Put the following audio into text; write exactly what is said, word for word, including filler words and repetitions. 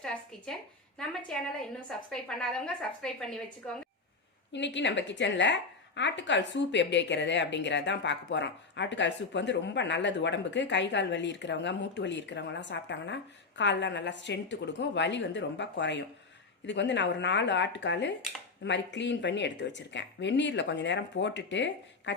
Stars kitchen. நம்ம சேனலை இன்னும் சப்ஸ்கிரைப் பண்ணாதவங்க சப்ஸ்கிரைப் பண்ணி வச்சுக்கோங்க. இன்றைக்கி நம்ம கிச்சனில் ஆட்டுக்கால் சூப் எப்படி வைக்கிறது அப்படிங்கிறத தான் பார்க்க போகிறோம். ஆட்டுக்கால் சூப் வந்து ரொம்ப நல்லது உடம்புக்கு. கை கால் வலி இருக்கிறவங்க, மூட்டு வலி இருக்கிறவங்கலாம் சாப்பிட்டாங்கன்னா கால்லாம் நல்லா ஸ்ட்ரென்த்து கொடுக்கும், வலி வந்து ரொம்ப குறையும். இதுக்கு வந்து நான் ஒரு நாலு ஆட்டுக்கால் இந்த மாதிரி க்ளீன் பண்ணி எடுத்து வச்சுருக்கேன். வெந்நீரில் கொஞ்சம் நேரம் போட்டுட்டு.